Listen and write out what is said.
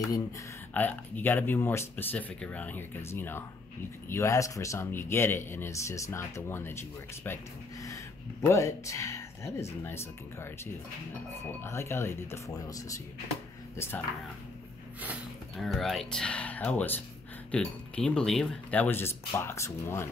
They didn't. You got to be more specific around here because, you know, you ask for something, you get it, and it's just not the one that you were expecting. But that is a nice looking card too. I like how they did the foils this year, this time around. All right, that was, dude, can you believe that was just box one?